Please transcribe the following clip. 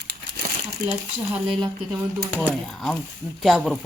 आपला चहा लय लागते, त्यामुळे दोन. होय, चहाबरोबर.